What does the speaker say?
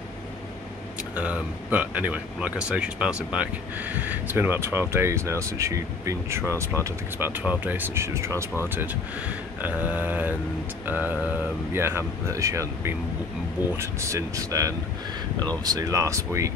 But anyway, like I say, she's bouncing back. It's been about 12 days now since she'd been transplanted. I think it's about 12 days since she was transplanted, and yeah, she hadn't been watered since then. And obviously last week